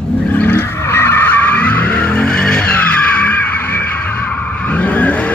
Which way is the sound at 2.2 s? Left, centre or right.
Centre.